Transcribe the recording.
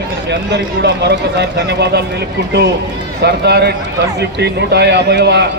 మీ అందరికీ కూడా మరొకసారి ధన్యవాదాలు తెలుపుకుంటూ సర్దార్ 150 150వ.